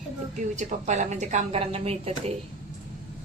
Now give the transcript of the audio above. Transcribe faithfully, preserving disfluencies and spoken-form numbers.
पिऊच्या पप्पाला म्हणजे कामगारांना मिळतं ते.